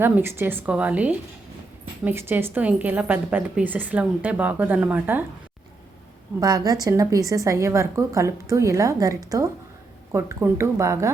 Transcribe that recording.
Mix చేసుకోవాలి. Mix చేస్తూ ఇంక ఇలా పెద్ద పెద్ద పీసెస్లా ఉంటే బాగోదన్నమాట. బాగా చిన్న పీసెస్ అయ్యే వరకు కలుపుతూ ఇలా గరిటతో కొట్టుకుంటూ బాగా.